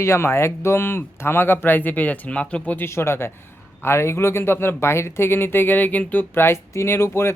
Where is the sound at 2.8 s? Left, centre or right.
Left.